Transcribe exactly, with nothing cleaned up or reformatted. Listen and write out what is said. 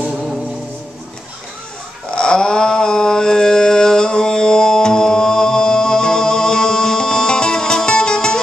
I am one.